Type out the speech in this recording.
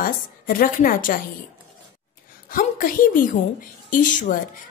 रखना चाहिए। हम कहीं भी हों, ईश्वर।